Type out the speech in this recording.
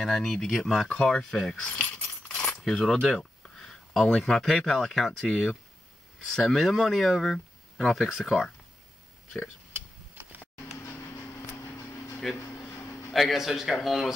And I need to get my car fixed. Here's what I'll do. I'll link my PayPal account to you. Send me the money over, and I'll fix the car. Cheers. Good. I guess I just got home. I was